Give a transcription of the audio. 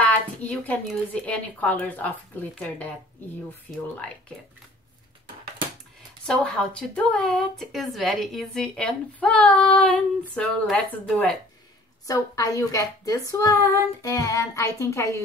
But you can use any colors of glitter that you feel like it. So how to do it is very easy and fun. So let's do it. So I will get this one, and I think I